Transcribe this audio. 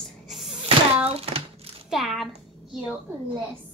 So fabulous.